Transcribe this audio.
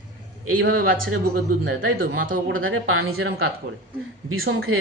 এইভাবে বাচ্চাকে বুকের দুধ নেয়, তাই তো? মাথা উপরে থাকে, পা নিচে এরম কাত করে। বিষম খেয়ে।